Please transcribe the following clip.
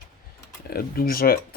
Дуже.